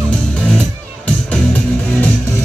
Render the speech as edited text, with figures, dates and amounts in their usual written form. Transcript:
(no speech)